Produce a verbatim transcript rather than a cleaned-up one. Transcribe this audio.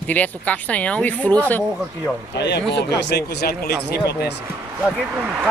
Direto do Castanhão e fruta. Aqui, ó. Aí é bom, eu sei cozinhado com leite em potência. Aqui com.